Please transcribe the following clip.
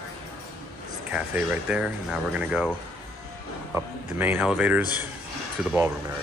It's the cafe right there. And now we're gonna go up the main elevators to the ballroom area.